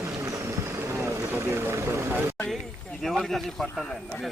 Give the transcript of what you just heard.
ఇది ఎవరిది? ఇది పట్టలేదు.